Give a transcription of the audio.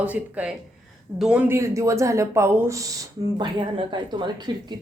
पाऊस इतका आहे. 2 दिवस झालं पाऊस भयानक आहे. तुम्हाला खिडकीत.